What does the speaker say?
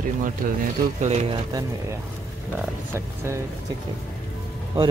Di modelnya itu kelihatan nggak ya? Nah, cek cek cek. Oh.